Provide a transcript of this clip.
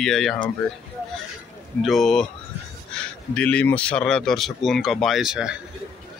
है यहाँ पे, जो दिली मसर्रत और सुकून का बायस है।